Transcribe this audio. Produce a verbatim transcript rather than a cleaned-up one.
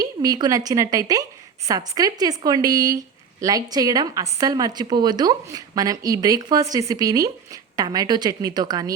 మీకు నచ్చినట్టయితే సబ్స్క్రైబ్ చేసుకోండి, లైక్ చేయడం అస్సలు మర్చిపోవద్దు. మనం ఈ బ్రేక్ఫాస్ట్ రెసిపీని టమాటో చట్నీతో కానీ.